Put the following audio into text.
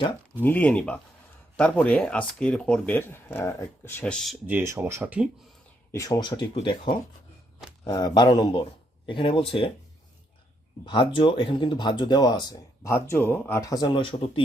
মিলিয়ে নিবা। তারপরে আজকের পর্বের শেষ যে সমস্যাটি, এই সমস্যাটি একটু দেখো। 12 নম্বর, এখানে বলছে ভাজ্য, এখানে কিন্তু ভাজ্য দেওয়া আছে, ভাজ্য 8903।